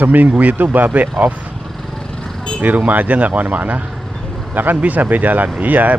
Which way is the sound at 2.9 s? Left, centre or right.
Right.